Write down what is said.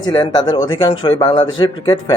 ছিলেন তাদের অধিকাংশই বাংলাদেশের ক্রিকেট ফ্যান।